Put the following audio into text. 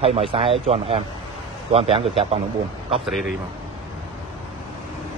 140ជាន់មួយអែមជាន់5គឺក្រាបកង់នឹង4កប់សេរីរីមក។